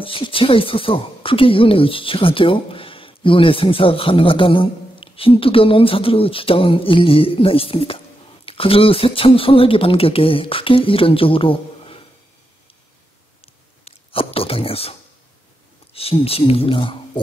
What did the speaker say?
실체가 있어서 그게 윤회의 주체가 되어 윤회 생사가 가능하다는 힌두교 논사들의 주장은 일리는 있습니다. 그들의 세찬 소나기 반격에 크게 이론적으로 압도당해서 심심리나.